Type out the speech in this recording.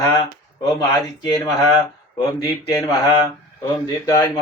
ఓం ఆదిత్యే నమః. ఓం దీప్తే నమః. ఓం దీప్తాయ నమః.